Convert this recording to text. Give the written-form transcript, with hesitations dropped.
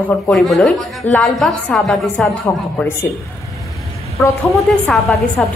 কৰিবলৈ লালবাগ চাহ বাগিচা ধ্বংস কৰিছিল। প্ৰথমতে চাহ বাগিচা।